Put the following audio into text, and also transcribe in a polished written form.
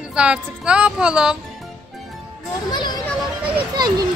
Artık ne yapalım? Normal oyun alanında geçen gün.